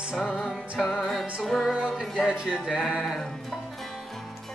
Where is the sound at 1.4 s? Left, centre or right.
Centre.